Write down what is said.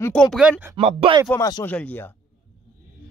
M konprann, m ap bay enfòmasyon jan l ye a.